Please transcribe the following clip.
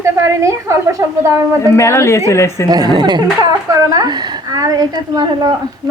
পারিনি, অল্প স্বল্প দামের মধ্যে মেলা নিয়ে চলে এসেছেন। খারাপ করো না। আর এটা তোমার হলো।